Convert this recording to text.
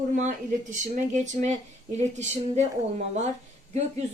Kurma, iletişime geçme, iletişimde olma var. Gökyüzü.